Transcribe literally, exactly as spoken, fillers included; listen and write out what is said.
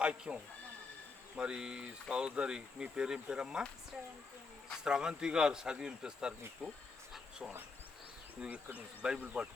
వాక్యం మరి సోదరి, మీ పేరేం పేరమ్మా? స్రవంతి గారు చదివి వినిపిస్తారు మీకు. చూడండి, ఇది ఇక్కడ నుంచి బైబిల్ పట్టు.